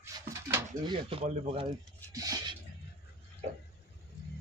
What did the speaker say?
यस्तो बलले बोकाएर।